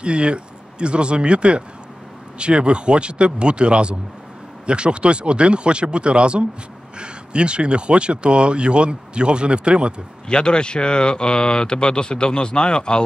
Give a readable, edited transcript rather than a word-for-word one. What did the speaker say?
І зрозуміти, чи ви хочете бути разом. Якщо хтось один хоче бути разом, інший не хоче, то його вже не втримати. Я, до речі, тебе досить давно знаю, але.